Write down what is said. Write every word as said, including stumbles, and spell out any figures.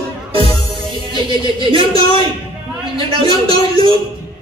Gì gì gì gì? Nhân đôi. Nhân đôi. Nhân đôi lương.